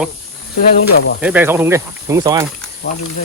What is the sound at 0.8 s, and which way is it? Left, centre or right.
Speech, left.